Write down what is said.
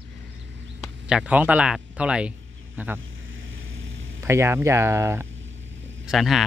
จากท้องตลาดเท่าไหร่นะครับ พยายามอย่า สรรหา